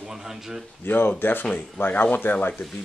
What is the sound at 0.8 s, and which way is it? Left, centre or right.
Speech, left.